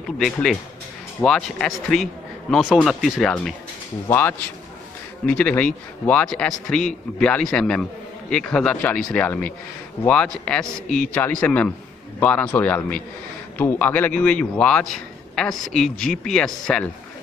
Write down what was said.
तू देख ले, वॉच S3 929 रियाल में। वॉच नीचे देख रही, वॉच S3 42 mm 1040 रियाल में। वॉच SE 40 mm 1200 रियाल में। तो आगे लगी हुई है जी watch SE GPS cell।